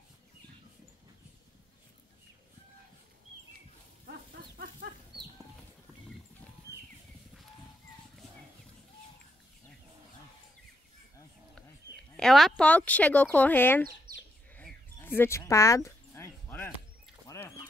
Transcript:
É o Apolo que chegou correndo. Desatipado.